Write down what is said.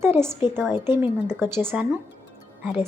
రెసిపీతో అయితే మీ ముందుకు వచ్చేసాను. ఆ